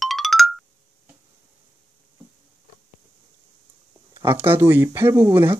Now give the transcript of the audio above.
아까도 이 팔 부분에